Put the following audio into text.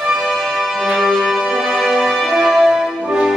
(no speech)